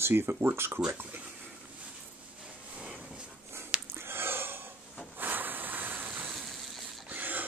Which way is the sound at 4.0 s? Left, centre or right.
Right.